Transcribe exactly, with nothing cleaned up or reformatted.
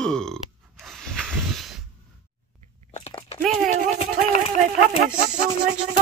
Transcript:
Man, I love playing with my puppies so much fun.